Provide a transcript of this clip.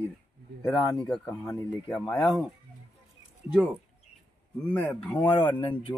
रानी का कहानी लेके हम आया हूँ, जो मैं भंवरा नंजो।